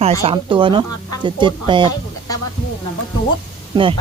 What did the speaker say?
ายสามตัวเนาะ 778 แต่ว่าธูปน่ะบ่จุด เนี่ย